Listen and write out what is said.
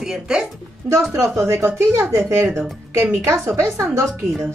Ingredientes: dos trozos de costillas de cerdo, que en mi caso pesan 2 kilos.